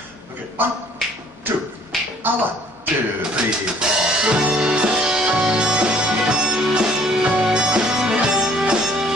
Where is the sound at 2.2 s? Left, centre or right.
Right.